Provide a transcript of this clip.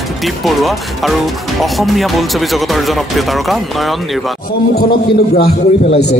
দীপ বৰুৱা আৰু অসমীয়া বোলছবি জগতৰ জনপ্ৰিয় তাৰকা নয়ন নিৰ্বাণ। অসমখনক কিন্তু গ্ৰাস কৰি পেলাইছে।